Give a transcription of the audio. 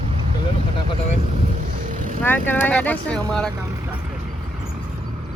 ચલો ફટાફટ હવે. વાર કરવા હેડે છે. અમારા કામ સ્ટાર્ટ.